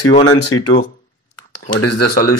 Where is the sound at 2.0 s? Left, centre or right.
Left.